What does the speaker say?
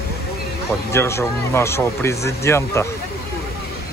Поддерживаем нашего президента.